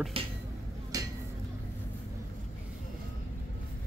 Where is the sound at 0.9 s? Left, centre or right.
Centre.